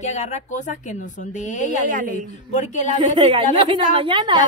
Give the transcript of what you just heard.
Que agarra cosas que no son de ella, le dije. Porque la vez en la mañana.